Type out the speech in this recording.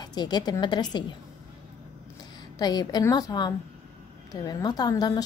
الاحتياجات المدرسية. طيب المطعم ده.